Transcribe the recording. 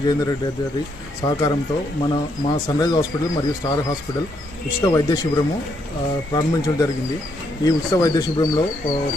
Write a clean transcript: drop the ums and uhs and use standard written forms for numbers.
విజయేందర్ రెడ్డి గారి సహకారంతో మా sun rise hospital మరియు స్టార్ హాస్పిటల్ ఉచిత వైద్య శిబిరము ప్రారంభించడం జరిగింది. ఈ ఉచిత వైద్య శిబిరంలో